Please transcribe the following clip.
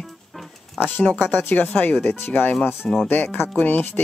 足の形が左右で違いますので、確認して。